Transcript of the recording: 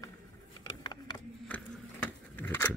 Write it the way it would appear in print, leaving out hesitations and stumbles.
이렇게.